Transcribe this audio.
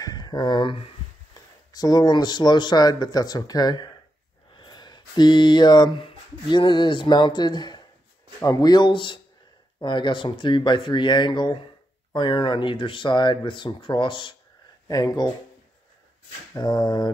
It's a little on the slow side, but that's okay. The unit is mounted on wheels. I got some 3x3 angle iron on either side with some cross angle.